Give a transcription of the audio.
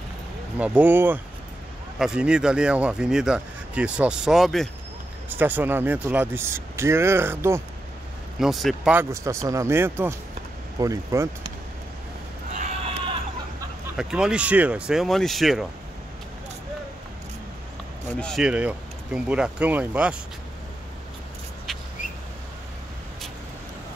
Uma boa. A avenida ali é uma avenida que só sobe. Estacionamento lado esquerdo. Não se paga o estacionamento, por enquanto. Aqui uma lixeira, isso aí é uma lixeira, ó. Uma lixeira aí, ó. Tem um buracão lá embaixo.